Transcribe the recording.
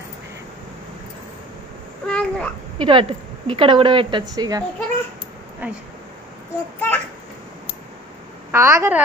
ఇటు అటు ఇక్కడ కూడా పెట్టచ్చు. ఇక ఆగరా.